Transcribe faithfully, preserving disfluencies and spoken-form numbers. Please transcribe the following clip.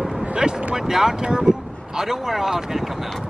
This went down terrible. I don't want how it's gonna come out.